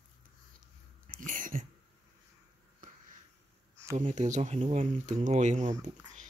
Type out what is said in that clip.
Hôm nay tớ giỏi luôn, tớ ngồi mà.